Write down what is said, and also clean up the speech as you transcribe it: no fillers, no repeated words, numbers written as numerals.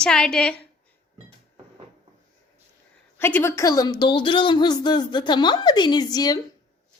İçeride. Hadi bakalım dolduralım hızlı hızlı, tamam mı Denizciğim?